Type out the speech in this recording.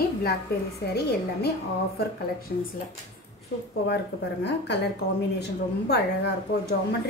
Blackberry saree எல்லாமே offer கலெக்ஷன்ஸில் சூப்பராக இருக்குது பாருங்கள். கலர் காம்பினேஷன் ரொம்ப அழகாக இருக்கும். ஜாமெட்ரி.